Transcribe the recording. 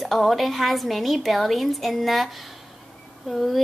Old and has many buildings in the.